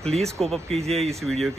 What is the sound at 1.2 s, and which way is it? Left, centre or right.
Speech, centre.